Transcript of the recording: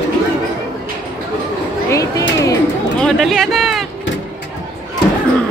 18. Oh, dali anak.